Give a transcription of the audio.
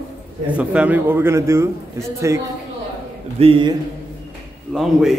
So family, what we're gonna do is take the long way.